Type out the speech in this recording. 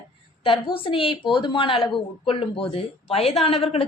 தர்பூசணியை போதுமான அளவு உட்கொள்ளும் போது வயதானவர்களுக்கு.